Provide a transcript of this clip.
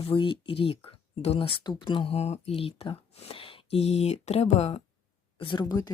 Рік, до наступного літа. І треба зробити.